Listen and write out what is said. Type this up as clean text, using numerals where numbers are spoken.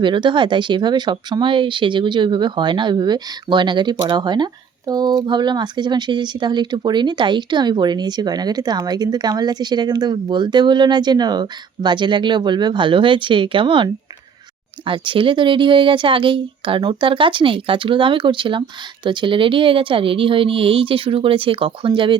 বেরোতে হয়, তাই সেভাবে সবসময় সেজেগুজে ওইভাবে হয় না, ওইভাবে গয়নাগাটি পরা হয় না। তো ভাবলাম আজকে যখন সেজেছি তাহলে একটু পরে নিই, তাই একটু আমি পরে নিয়েছি গয়নাগাটি। তো আমায় কিন্তু কেমন লাগছে সেটা কিন্তু বলতে ভুলো না যেন, বাজে লাগলেও বলবে ভালো হয়েছে, কেমন। আর ছেলে তো রেডি হয়ে গেছে আগেই, কারণ ওর তো আর কাজ নেই, কাজগুলো তো আমি করছিলাম। তো ছেলে রেডি হয়ে গেছে, আর রেডি হয়ে নিয়ে এই যে শুরু করেছে কখন যাবে।